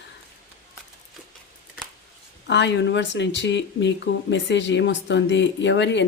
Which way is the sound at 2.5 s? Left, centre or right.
Left.